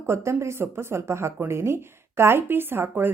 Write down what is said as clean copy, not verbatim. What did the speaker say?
ಕೊತ್ತಂಬರಿ ಸೊಪ್ಪು ಸ್ವಲ್ಪ ಹಾಕ್ಕೊಂಡಿದ್ದೀನಿ. ಕಾಯಿ ಪೀಸ್ ಹಾಕೊಳ್ಳೋದು.